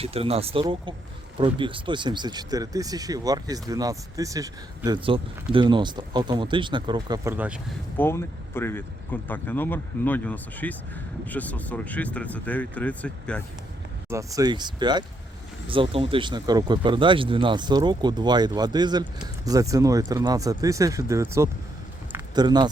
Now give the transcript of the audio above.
2013 року, пробіг 174 тисячі, вартість 12 тисяч 990. Автоматична коробка передач, повний привід. Контактний номер 096 646 39 35. За CX5 з автоматичною коробкою передач 12 року, 2,2 дизель за ціною 13 тисяч 913.